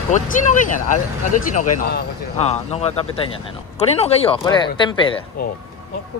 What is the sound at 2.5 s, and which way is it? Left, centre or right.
Speech, centre.